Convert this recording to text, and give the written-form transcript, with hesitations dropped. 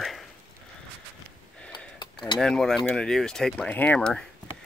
And then what I'm going to do is take my hammer.